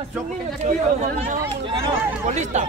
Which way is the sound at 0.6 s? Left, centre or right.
Right.